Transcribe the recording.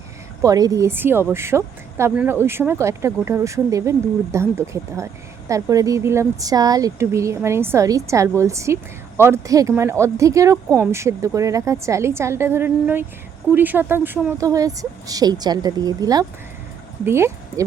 পরে দিয়েছি অবশ্য। তো আপনারা ওই সময় কয়েকটা গোটা রসুন দেবেন, দুর্দান্ত খেতে হয়। তারপরে দিয়ে দিলাম চাল, একটু বিরিয়ানি মানে সরি চাল বলছি, অর্ধেক মানে অর্ধেকেরও কম সেদ্ধ করে রাখা চাল। এই চালটা ধরে নিন ওই 20% মতো হয়েছে, সেই চালটা দিয়ে দিলাম। দিয়ে।